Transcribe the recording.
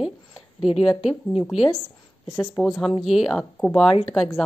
Radio active nucleus. जैसे suppose हम ये कोबाल्ट का एग्जाम्पल।